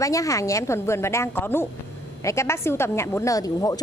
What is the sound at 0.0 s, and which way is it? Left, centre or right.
A woman's voice, centre.